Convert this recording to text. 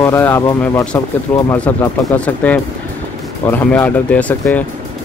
हो रहा है। आप हमें व्हाट्सअप के थ्रू हमारे साथ रब्ता कर सकते हैं और हमें आर्डर दे सकते हैं।